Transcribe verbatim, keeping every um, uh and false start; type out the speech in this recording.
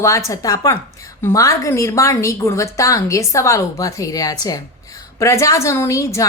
હોવા છતાં પણ માર્ગ નિર્માણની ગુણવત્તા અંગે સવાલો ઊભા થઈ રહ્યા છે. પ્રજાજનોની.